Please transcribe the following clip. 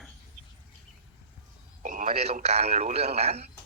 ผมไม่ได้ต้องการรู้เรื่องนั้น